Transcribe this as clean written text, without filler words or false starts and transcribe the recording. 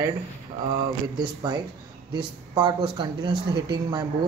With this bike. This part was continuously hitting my boot.